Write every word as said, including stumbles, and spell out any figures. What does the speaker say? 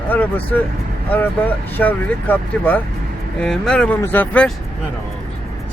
Arabası araba Chevrolet Captiva. E, merhaba Muzaffer. Merhaba abi.